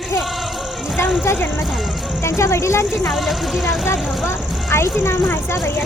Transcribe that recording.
येथे जिजाऊंचा जन्म झाला. त्यांच्या वडिलांचे नाव लखुजीराव जाधव व आईचे नाव म्हाळसाबाई.